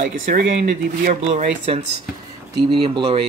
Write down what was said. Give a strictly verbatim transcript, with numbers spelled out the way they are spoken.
I consider getting the D V D or Blu-ray since D V D and Blu-ray.